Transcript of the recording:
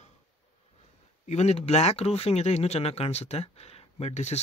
ಇವನ್ ಇದು black roofing ಇದೆ, ಇನ್ನೂ ಚೆನ್ನಾಗಿ ಕಾಣಿಸುತ್ತೆ. But this is.